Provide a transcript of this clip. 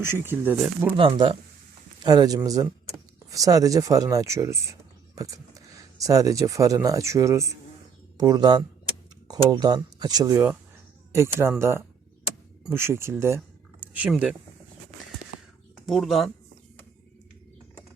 Bu şekilde de buradan da aracımızın sadece farını açıyoruz. Bakın, sadece farını açıyoruz. Buradan koldan açılıyor. Ekranda bu şekilde. Şimdi buradan.